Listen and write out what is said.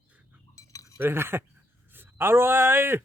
เป๋นไง อร่อย